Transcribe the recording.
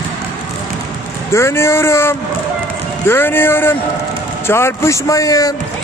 Dönüyorum. Dönüyorum. Çarpışmayın.